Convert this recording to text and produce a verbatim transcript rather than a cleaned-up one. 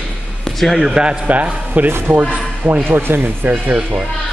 See how your bat's back? Put it towards, pointing towards him in fair territory.